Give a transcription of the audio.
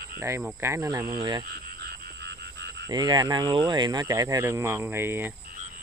Đây một cái nữa nè mọi người ơi. Đi ra nó ăn lúa thì nó chạy theo đường mòn thì.